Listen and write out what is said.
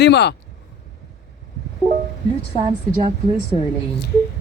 Klima. Lütfen sıcaklığı söyleyin.